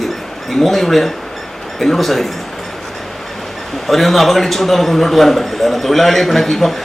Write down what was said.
ഈ മൂന്ന് യൂണിയനും എന്നോട് സഹകരിക്കുന്നു. അവരെയൊന്നും അവഗണിച്ചുകൊണ്ട് നമുക്ക് മുന്നോട്ട് പോകാനും പറ്റില്ല. കാരണം തൊഴിലാളിയെ പിണക്കി ഇപ്പം.